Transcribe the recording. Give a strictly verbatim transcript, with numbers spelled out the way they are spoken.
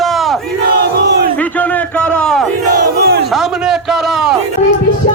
পিছনে কারা, সামনে কারা? বিশ্বাস।